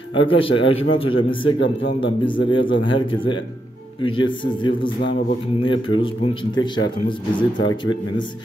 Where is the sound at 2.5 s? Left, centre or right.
Left.